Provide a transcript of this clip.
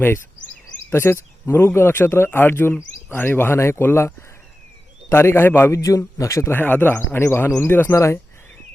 म्हैस. तसेच मृग नक्षत्र 8 जून आणि वाहन आहे कोल्हा. तारीख आहे 22 जून, नक्षत्र आहे आद्रा आणि वाहन उंदीर असणार आहे.